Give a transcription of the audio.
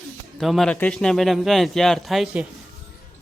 તો અમારા કૃષ્ણા મેડમ જો અહીં તૈયાર થાય છે.